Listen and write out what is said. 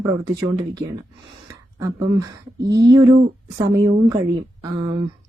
പ്രവർത്തിച്ചുകൊണ്ടിരിക്കുകയാണ്. അപ്പം ഈ ഒരു സമയവും കഴിയും.